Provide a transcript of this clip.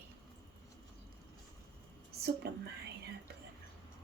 ซุปหน่อไม้นะเพื่อน